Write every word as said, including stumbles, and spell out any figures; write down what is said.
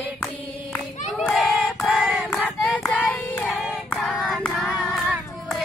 बेटी कुएं पर मत जाइए कान्हा।